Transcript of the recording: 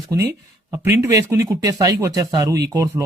Print వేసుకుని కుట్టే స్థాయికి వచ్చేస్తారు ఈ కోర్సులో.